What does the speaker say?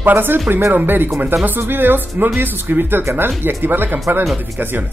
Para ser el primero en ver y comentar nuestros videos, no olvides suscribirte al canal y activar la campana de notificaciones.